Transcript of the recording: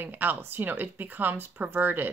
Else. You know, it becomes perverted.